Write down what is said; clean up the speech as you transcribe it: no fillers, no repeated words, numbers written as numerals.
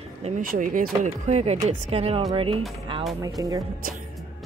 Let me show you guys really quick. I did scan it already. Ow, my finger.